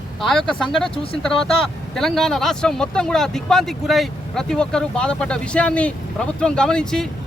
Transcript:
ఆ యొక్క సంఘటన చూసిన తర్వాత తెలంగాణ రాష్ట్రం మొత్తం కూడా దిగ్భ్రాంతికి గురై ప్రతి ఒక్కరూ బాధపడ్డ విషయాన్ని ప్రభుత్వం గమనించి.